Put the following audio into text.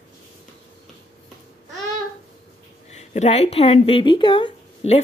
Right hand baby का, left.